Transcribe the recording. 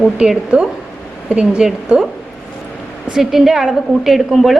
കൂട്ടിയെടുത്തു, 1 inch എടുത്തു. സ്ലിറ്റിന്റെ അളവ് കൂട്ടിയെടുക്കുമ്പോൾ